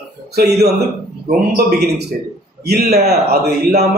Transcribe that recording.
So இது வந்து ரொம்ப பிகினிங் ஸ்டேஜ். இல்லை அது இல்லாமல்.